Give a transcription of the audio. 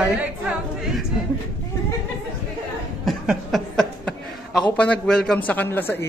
Welcome to Egypt. Ako pa nag-welcome sa kanila sa